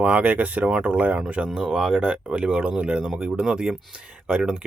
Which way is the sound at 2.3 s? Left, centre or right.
Right.